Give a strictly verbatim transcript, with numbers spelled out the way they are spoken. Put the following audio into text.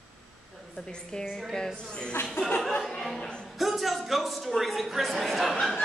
There'll be scary ghosts. Who tells ghost stories at Christmas time?